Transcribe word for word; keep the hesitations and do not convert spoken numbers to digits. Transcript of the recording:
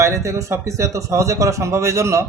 বাইরে থেকে সব কিছু এত সহজে করা সম্ভব এই জন্য।